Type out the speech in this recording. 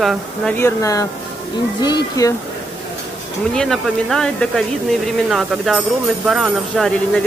Наверное, индейки. Мне напоминает доковидные времена, когда огромных баранов жарили на